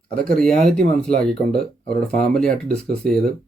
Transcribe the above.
അതൊക്കെ റിയാലിറ്റി മനസ്സിലാക്കിക്കൊണ്ട് അവരുടെ ഫാമിലിയായിട്ട് ഡിസ്കസ് ചെയ്ത്.